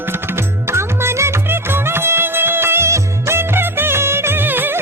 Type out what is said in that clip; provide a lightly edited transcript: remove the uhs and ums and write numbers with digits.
அம்மனன்றி துணையே இல்லை என்று தேடு.